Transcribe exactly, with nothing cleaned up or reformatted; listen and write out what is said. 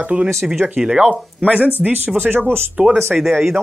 Tudo nesse vídeo aqui, legal? Mas antes disso, se você já gostou dessa ideia aí, dá